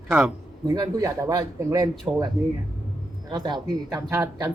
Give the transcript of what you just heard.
ครับ เหมือนกันผู้ใหญ่แต่ว่ายังเล่นโชว์แบบนี้ไงแล้วก็แซวพี่จำชาติจำ